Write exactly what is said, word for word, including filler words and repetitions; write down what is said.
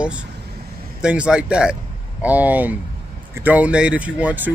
Things like that. Um, you can donate if you want to.